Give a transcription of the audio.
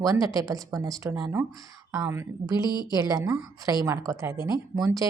1 table ಸ್ಪೂನಷ್ಟು ನಾನು ಬಿಳಿ ಎಳ್ಳನ್ನು ಫ್ರೈ ಮಾಡ್ಕೋತಾ ಇದ್ದೀನಿ. ಮುಂಚೆ.